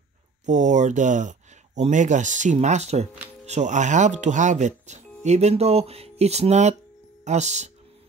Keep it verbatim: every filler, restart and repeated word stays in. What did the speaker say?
for the Omega Seamaster. So I have to have it, even though it's not as